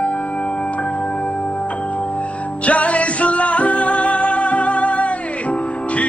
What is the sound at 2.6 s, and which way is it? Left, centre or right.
Music, left.